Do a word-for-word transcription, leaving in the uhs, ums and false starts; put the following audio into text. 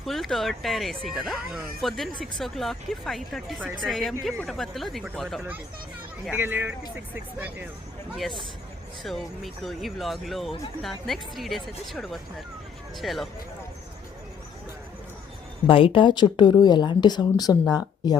Full third tier AC కదా. పొద్దున్న six ఓ క్లాక్కి, five thirty six ఏఎంకి పుట్టపర్తిలో దిగిపోతాం. ఇంటికి వెళ్ళేవాడికి six six thirty. Yes, so మీకు ఈ వ్లాగ్లో నా next three days అయితే చూడబోతున్నారు. చలో. బయట చుట్టూరు ఎలాంటి సౌండ్స్ ఉన్నా.